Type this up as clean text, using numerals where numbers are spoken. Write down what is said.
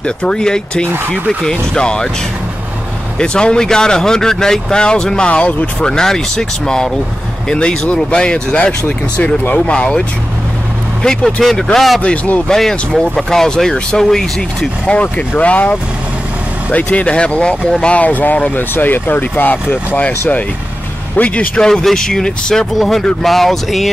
The 318 cubic inch Dodge. It's only got 108,000 miles, which for a 96 model in these little vans is actually considered low mileage. People tend to drive these little vans more because they are so easy to park and drive. They tend to have a lot more miles on them than, say, a 35-foot Class A. We just drove this unit several hundred miles in.